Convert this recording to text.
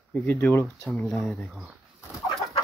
क्योंकि जोड़ अच्छा मिल रहा है। देखो।